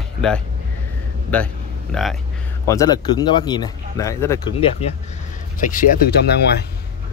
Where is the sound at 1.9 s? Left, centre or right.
Centre; by 6.6 s left.